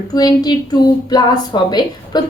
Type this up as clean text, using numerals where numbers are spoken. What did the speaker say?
22+ হবে।